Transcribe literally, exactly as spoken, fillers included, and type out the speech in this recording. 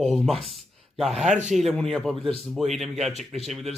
Olmaz. Ya her şeyle bunu yapabilirsin. Bu eylemi gerçekleşebilirsin.